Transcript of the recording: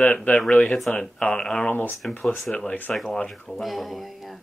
That really hits on an almost implicit, like, psychological level. Yeah.